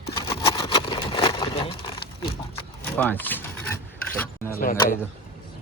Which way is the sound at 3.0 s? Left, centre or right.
Centre.